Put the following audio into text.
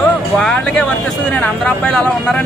వాళ్ళకే వర్తిస్తుంది. నేను అందరు అబ్బాయిలు అలా ఉన్నారని.